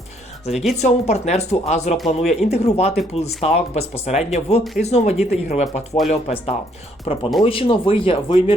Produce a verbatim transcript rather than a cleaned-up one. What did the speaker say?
Завдяки цьому партнерству Azuro планує інтегрувати пул ставок безпосередньо в різноманітне ігрове портфоліо P S D A O, пропонуючи новий вимір.